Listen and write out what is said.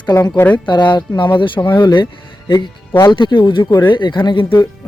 কালাম করে, তারা নামাজের সময় হলে এই কল থেকে উজু করে এখানে কিন্তু।